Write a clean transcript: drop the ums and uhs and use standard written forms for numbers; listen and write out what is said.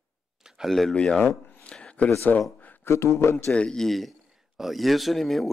할렐루야. 그래서 그 두 번째 이 예수님이.